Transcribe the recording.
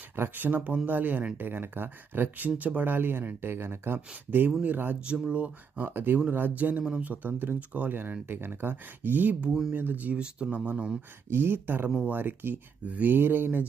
రక్షణ పొందాలి అని అంటే గనక, రక్షించబడాలి అని అంటే గనక, దేవుని రాజ్యంలో దేవుని రాజ్యాన్ని మనం స్వతంత్రించుకోవాలి అని అంటే గనక, ఈ భూమి మీద జీవిస్తున్న మనం ఈ తరము వారికి వేరైన.